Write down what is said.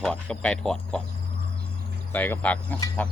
ทอดกับไก่ทอดพร้อม ใส่กับผักนะผัก